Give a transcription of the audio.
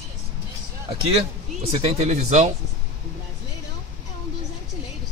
Aqui você tem televisão.